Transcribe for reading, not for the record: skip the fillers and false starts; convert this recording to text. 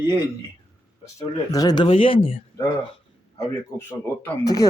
Воєнні. Представляєш? Даже й довоєнні? Да. А в якому от там. Таке.